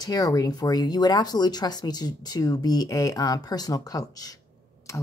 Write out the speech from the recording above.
Tarot reading for you. You would absolutely trust me to be a personal coach.